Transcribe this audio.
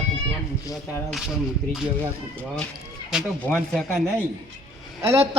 કૂતરો મૂતરો તારા ઉપર મૂતરી ગયો. હવે આ કૂતરો તને તો ભોન છે કે નહીં? અરે.